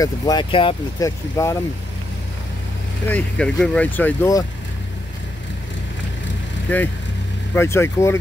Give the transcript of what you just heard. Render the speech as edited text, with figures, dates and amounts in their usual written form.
Got the black cap and the textured bottom. Okay, got a good right side door. Okay, right side quarter.